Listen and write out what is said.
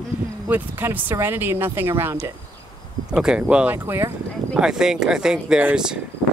With kind of serenity and nothing around it. Okay, well, Am I queer? I think there's.